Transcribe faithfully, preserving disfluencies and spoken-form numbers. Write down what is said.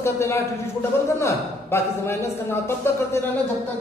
करते रहना, एट्रीब्यूट को डबल करना, बाकी से माइनस करना, तब तक करते रहना जब तक।